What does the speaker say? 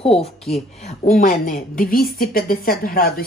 Духовки у мене 250 градусів.